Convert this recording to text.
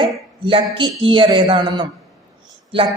Lucky year ഏതാണെന്നും.